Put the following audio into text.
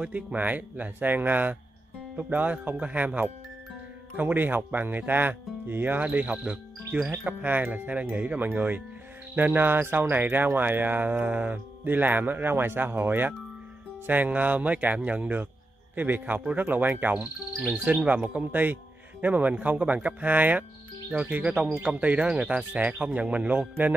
Hối tiếc mãi là Sang lúc đó không có ham học, không có đi học bằng người ta, chỉ đi học được chưa hết cấp 2 là Sang đã nghỉ rồi mọi người. Nên sau này ra ngoài đi làm, ra ngoài xã hội á, Sang mới cảm nhận được cái việc học rất là quan trọng. Mình xin vào một công ty, nếu mà mình không có bằng cấp 2 á, đôi khi cái công ty đó người ta sẽ không nhận mình luôn. Nên.